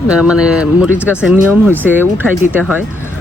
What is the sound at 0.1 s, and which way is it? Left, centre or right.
Speech, centre.